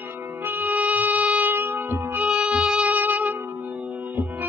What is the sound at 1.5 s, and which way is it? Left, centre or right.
Music, right.